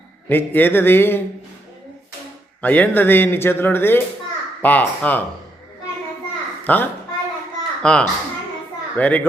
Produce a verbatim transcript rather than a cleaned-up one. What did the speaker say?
నీ ఏదది? ఆ, ఏంటది నీ చేతిలోది? పా. Very good.